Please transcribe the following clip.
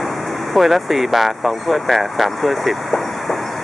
ถ้วยละ4 บาท2ถ้วย8 3ถ้วย10